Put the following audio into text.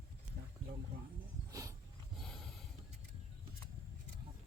Long run.